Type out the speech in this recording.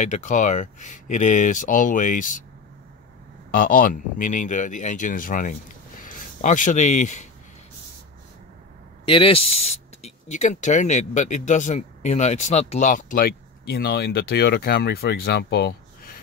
The car, it is always on, meaning the engine is running. Actually, it is, you can turn it, but it doesn't, you know, it's not locked like, you know, in the Toyota Camry, for example.